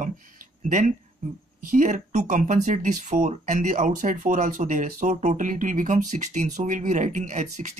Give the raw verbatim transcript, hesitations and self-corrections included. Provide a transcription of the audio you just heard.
Then here to compensate this four and the outside four also there, so totally it will become sixteen. So we'll be writing at sixteen.